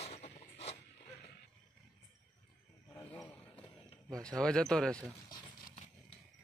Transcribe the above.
બસ હવે જતો રહેશે.